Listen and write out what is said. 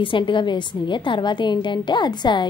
రీసెంట్గా వేసినవి. తర్వాత ఏంటంటే అది.